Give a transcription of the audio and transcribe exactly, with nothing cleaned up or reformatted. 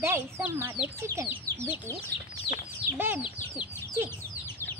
There is a mother chicken with its six baby, six chicks.